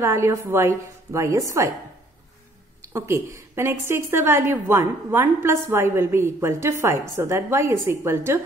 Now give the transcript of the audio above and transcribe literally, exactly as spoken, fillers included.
Value of y? Y is five. Okay, when x takes the value one, one plus y will be equal to five. So that y is equal to